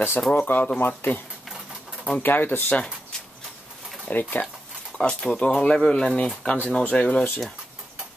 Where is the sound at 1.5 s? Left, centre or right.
Centre.